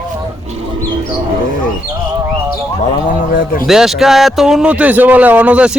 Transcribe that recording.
দেশকা এত উন্নতি হয়েছে বলে অনুযায়ী।